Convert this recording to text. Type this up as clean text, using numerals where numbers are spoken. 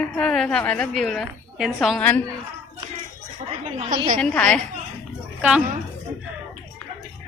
ทำ I love you เลย เห็นสองอัน เห็นถ่ายกล้อง